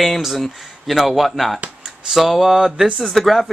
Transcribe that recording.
Games and, you know, whatnot. So this is the graphics.